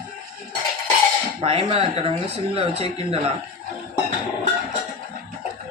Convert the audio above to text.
பயமாக இருக்கிறவங்க சிம்மில் வச்சே கிண்டலாம்.